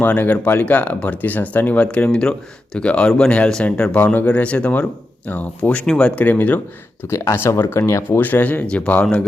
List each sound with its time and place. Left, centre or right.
0.0 s speech: left
5.8 s speech: centre
6.2 s speech: left
7.1 s speech: left
8.2 s speech: left
8.6 s speech: centre